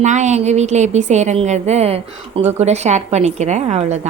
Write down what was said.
நான் எங்கள் வீட்டில் எப்படி செய்கிறேங்கிறத உங்கள் கூட ஷேர் பண்ணிக்கிறேன், அவ்வளோதான்.